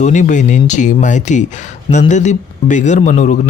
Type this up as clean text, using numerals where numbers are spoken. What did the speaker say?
दोन्ही बहिणींची माहिती नंददीप बेगर मनोरुग्ण.